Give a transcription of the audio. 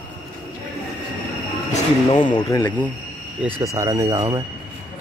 इसकी 9 मोटरें लगी हैं, ये इसका सारा निज़ाम है।